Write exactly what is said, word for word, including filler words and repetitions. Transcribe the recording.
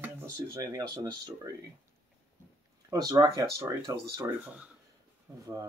And let's see if there's anything else in this story. Oh, it's the Rock Cat story. It tells the story of, of uh,